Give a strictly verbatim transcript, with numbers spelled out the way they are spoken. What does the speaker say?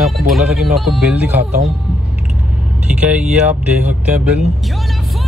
आपको बोला था कि मैं आपको बिल दिखाता हूँ, ठीक है। ये आप देख सकते हैं बिल।